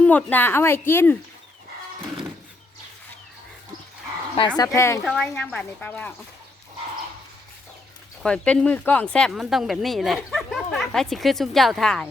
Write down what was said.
หมดนะเอาไว้กิน ไปสะแพง ซอยยังบัดนี้ป้าว่า ข่อยเป็นมือกล้องแซ่บมันต้องแบบนี้แหละ ไปสิคือซุมเจ้าถ่าย